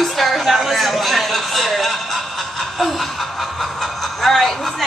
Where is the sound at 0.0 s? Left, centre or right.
Centre.